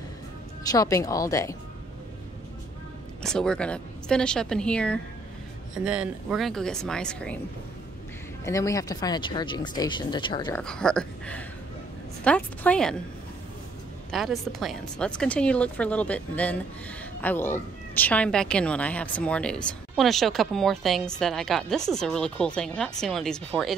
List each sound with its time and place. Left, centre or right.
0.7 s speech: centre
3.2 s speech: centre
8.5 s speech: centre
10.6 s speech: centre
14.1 s speech: centre